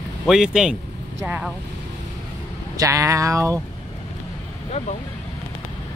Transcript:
What do you think? Ciao. Ciao. Your bone.